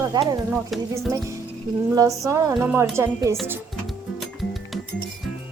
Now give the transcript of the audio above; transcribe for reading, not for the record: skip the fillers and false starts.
વઘાર અને નાખી દીધી મેં લસણ અને મરચાંની પેસ્ટ.